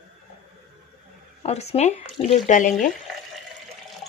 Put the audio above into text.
और उसमें दूध डालेंगे।